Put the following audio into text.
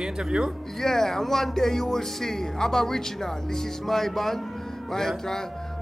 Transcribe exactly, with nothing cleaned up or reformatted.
Interview? Yeah, and one day you will see Aboriginal. This is my band, right? Yeah. Uh,